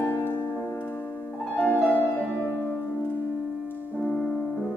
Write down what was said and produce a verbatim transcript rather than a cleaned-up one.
(no speech)